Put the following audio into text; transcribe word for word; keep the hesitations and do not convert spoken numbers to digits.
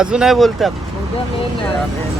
अजून नाही बोलतात.